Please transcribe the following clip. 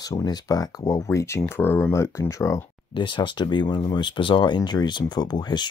In his back while reaching for a remote control. This has to be one of the most bizarre injuries in football history.